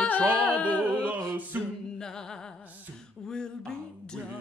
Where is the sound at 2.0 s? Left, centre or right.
Centre.